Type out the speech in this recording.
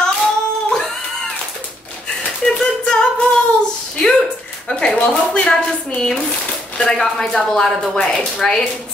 No! It's a double! Shoot! Okay, well hopefully that just means that I got my double out of the way, right?